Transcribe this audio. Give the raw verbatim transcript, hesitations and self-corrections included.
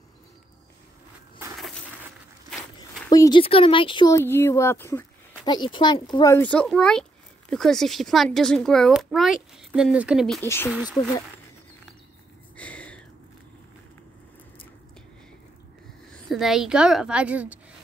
But you just gotta make sure you uh, that your plant grows upright, because if your plant doesn't grow upright, then there's gonna be issues with it. So there you go, I've added